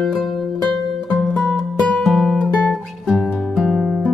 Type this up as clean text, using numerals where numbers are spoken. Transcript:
(no speech)